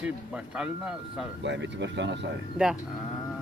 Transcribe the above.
Ти баща ли на Саве? Бай ми ти баща на Саве. Да.